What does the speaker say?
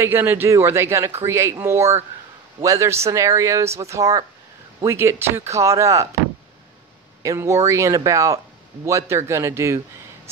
They going to do? Are they going to create more weather scenarios with HAARP? We get too caught up in worrying about what they're going to do.